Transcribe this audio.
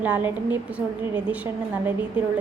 ലാലേട്ടന്റെ എപ്പിസോഡിൽ രതീഷേട്ടന് നല്ല രീതിയിലുള്ള.